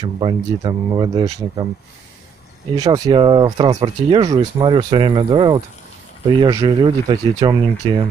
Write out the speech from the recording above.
Бандитам, МВДшникам. И сейчас я в транспорте езжу и смотрю все время, да, вот приезжие люди такие темненькие.